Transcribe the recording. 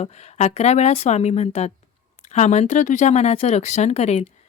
11 वेळा स्वामी म्हणतात. हा मंत्र तुझ्या मनाचं रक्षण करेल.